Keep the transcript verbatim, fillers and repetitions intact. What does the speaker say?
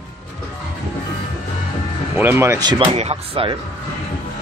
오랜만에 지방이 학살.